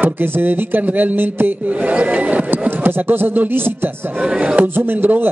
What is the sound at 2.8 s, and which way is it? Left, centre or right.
Speech, right.